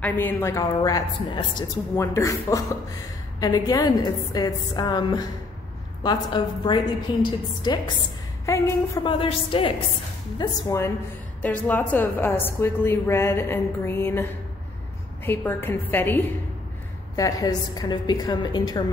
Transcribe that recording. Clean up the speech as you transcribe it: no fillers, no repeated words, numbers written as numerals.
I mean, like a rat's nest. It's wonderful. And again, it's lots of brightly painted sticks hanging from other sticks. This one, there's lots of squiggly red and green paper confetti that has kind of become